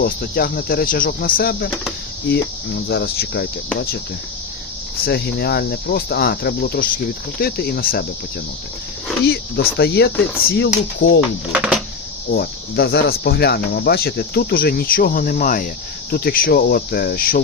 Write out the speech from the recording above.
Просто тягнете рычажок на себе і от зараз чекайте, бачите? Все геніальне просто. А, треба було трошечки відкрутити і на себе потягнути. І достаєте цілу колбу. От, да, зараз поглянемо, бачите, тут уже нічого немає. Тут якщо от що.